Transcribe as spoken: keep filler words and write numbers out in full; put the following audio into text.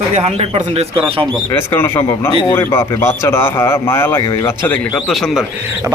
Hundred percent race করা সম্ভব। Race করানো সম্ভব না? ওরে বাপরে, বাচ্চাটা, আহা মায়া লাগে ভাই বাচ্চা দেখলে, কত সুন্দর।